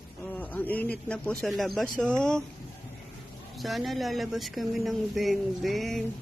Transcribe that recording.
Oh, ang init na po sa labas, oh. Sana lalabas kami ng beng-beng.